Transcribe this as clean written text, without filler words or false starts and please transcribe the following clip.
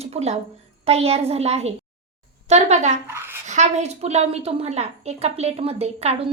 पुलाव तयार झाला आहे. तर बघा, हा व्हेज पुलाव मी तुम्हाला एका प्लेटमध्ये काढून.